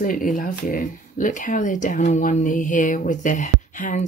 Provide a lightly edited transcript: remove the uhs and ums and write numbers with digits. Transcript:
Absolutely love you. Look how they're down on one knee here with their hands.